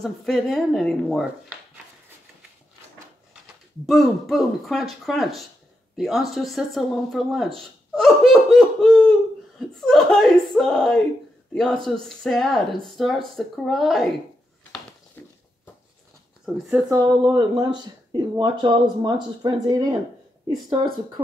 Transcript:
Fit in anymore. Boom, boom, crunch, crunch. The monster sits alone for lunch. Oh, sigh, sigh. The monster's sad and starts to cry. So he sits all alone at lunch. He watches all his monster friends eating, and he starts to cry.